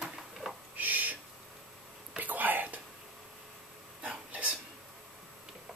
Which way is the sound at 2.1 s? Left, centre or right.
Right.